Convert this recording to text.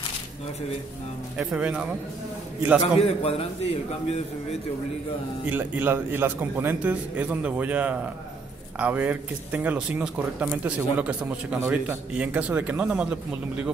No, FB, nada más. FB nada más. Y el cambio de cuadrante y el cambio de FB te obliga a... Y las componentes es donde voy a ver que tenga los signos correctamente según lo que estamos checando ahorita. Y en caso de que no, nada más le digo.